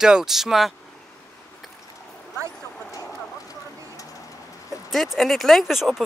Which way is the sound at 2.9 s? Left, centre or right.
Left.